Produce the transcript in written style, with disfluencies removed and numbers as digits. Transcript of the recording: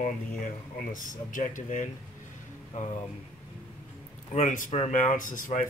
On the objective end. Running spur mounts. This rifle.